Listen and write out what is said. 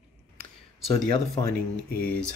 So the other finding is